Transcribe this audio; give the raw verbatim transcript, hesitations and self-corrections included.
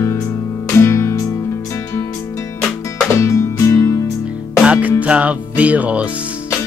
Actavirus.